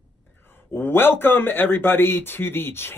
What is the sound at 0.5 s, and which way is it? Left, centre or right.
Speech, left.